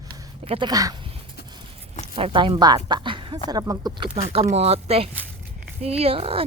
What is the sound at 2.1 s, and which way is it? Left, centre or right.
Speech, right.